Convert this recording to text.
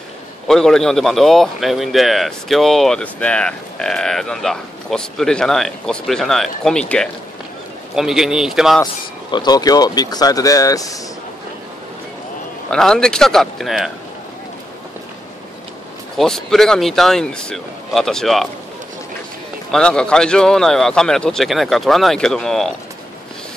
オレゴレ日本デマンドメグインです。今日はですね、なんだ、コスプレじゃない、コスプレじゃない、コミケに来てます。これ東京ビッグサイトです。なんで来たかってね、コスプレが見たいんですよ、私は。まあなんか会場内はカメラ撮っちゃいけないから撮らないけども。